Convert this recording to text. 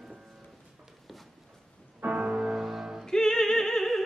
Che.